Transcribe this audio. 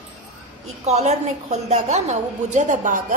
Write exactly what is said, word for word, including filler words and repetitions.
ಈ collar neck ಹೊಲಿದಾಗ ನಾವು ಭುಜದ ಭಾಗ.